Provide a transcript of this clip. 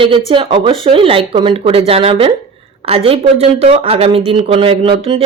লেগেছে অবশ্যই like comment করে জানাবেন। আজ এই পর্যন্ত, আগামী দিন কোনো এক নতুন।